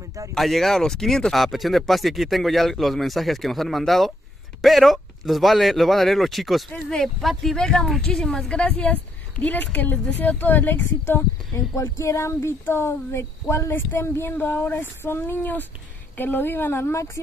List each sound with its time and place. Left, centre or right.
0.3 s speech: centre
7.5 s a woman's voice: centre
8.5 s a woman's voice: left
11.5 s speech: left
12.6 s speech: left